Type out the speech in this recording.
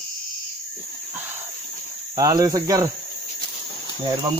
Halo, seger. Ini air bambu.